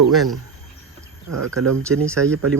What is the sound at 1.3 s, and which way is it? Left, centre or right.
Speech, right.